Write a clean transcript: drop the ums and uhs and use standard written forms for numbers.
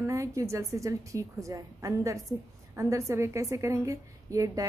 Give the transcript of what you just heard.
है कि जल्द से जल्द ठीक हो जाए अंदर से। अंदर से अब ये कैसे करेंगे, ये।